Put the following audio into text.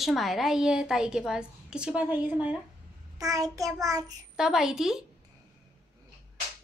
समायरा आई है ताई के पास। किसके पास आई है समायरा? ताई के पास। तब आई थी?